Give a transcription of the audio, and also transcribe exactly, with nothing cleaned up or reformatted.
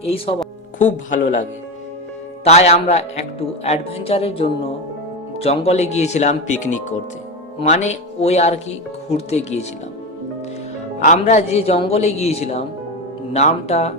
এইসব খুব ভালো লাগে। তাই আমরা একটু অ্যাডভেঞ্চারের জন্য জঙ্গলে গিয়েছিলাম পিকনিক করতে, মানে ওই আর কি ঘুরতে গিয়েছিলাম। আমরা যে জঙ্গলে গিয়েছিলাম নামটা।